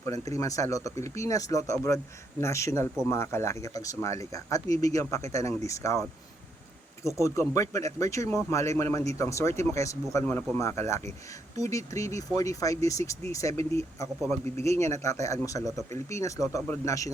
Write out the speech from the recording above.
Po ng 3 months sa Lotto Pilipinas, Lotto Abroad, National po mga kalaki kapag sumali ka. At bibigyan pa kita ng discount. Iko-code ko ang birth month at birth year mo, malay mo naman dito ang swerte mo, kaya subukan mo na po mga kalaki. 2D, 3D, 4D, 5D, 6D, 7D, ako po magbibigay niya, natatayaan mo sa Lotto Pilipinas, Lotto Abroad, National.